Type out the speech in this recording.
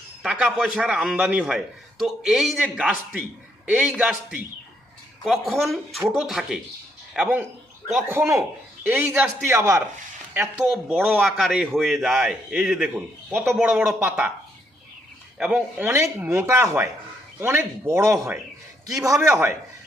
টাকা পয়সার আমদানি হয়। তো এই যে গাছটি, এই গাছটি কখন ছোট থাকে এবং কখনো এই গাছটি আবার এত বড় আকারে হয়ে যায়। এই যে দেখুন কত বড় বড় পাতা এবং অনেক মোটা হয়, অনেক বড় হয়। কিভাবে হয়?